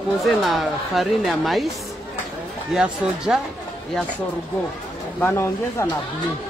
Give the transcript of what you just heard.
Composé na farine ya maïs, ya soja, ya sorgho, banaongeza na blé.